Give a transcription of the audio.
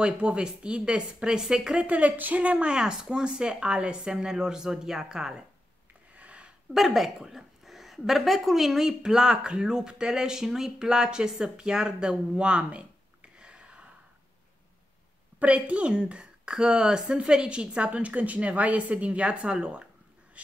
Voi povesti despre secretele cele mai ascunse ale semnelor zodiacale. Berbecul. Berbecului nu-i plac luptele și nu-i place să piardă oameni. Pretind că sunt fericiți atunci când cineva iese din viața lor.